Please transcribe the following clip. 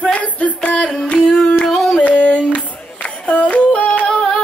Friends to start a new romance. Oh, oh.